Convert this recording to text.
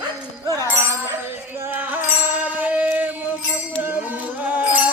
Ramakrishna Hari.